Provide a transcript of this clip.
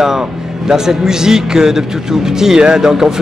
Dans cette musique de tout, tout petit, hein. Donc on